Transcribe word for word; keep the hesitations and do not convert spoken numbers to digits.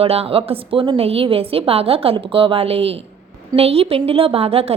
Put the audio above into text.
ఒక స్పూను నెయ్యి వేసి బాగా కలుపుకోవాలి. నెయ్యి పిండిలో బాగా.